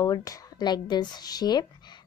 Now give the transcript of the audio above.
Like this shape.